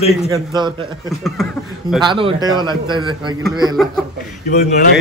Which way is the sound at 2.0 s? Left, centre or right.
Centre.